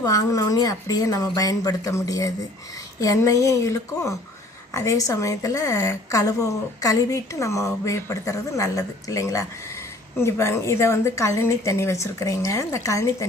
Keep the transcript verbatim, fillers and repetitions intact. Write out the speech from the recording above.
வாங்கினோடனே அப்படியே நம்ம பயன்படுத்த முடியாது. எண்ணெயும் இழுக்கும், அதே சமயத்தில் கழுவ கழுவிட்டு நம்ம உபயோகப்படுத்துறது நல்லது இல்லைங்களா? இங்கே பாருங்க, இதை வந்து கழனி தண்ணி வச்சுருக்கிறேங்க. இந்த கழனி தண்ணி.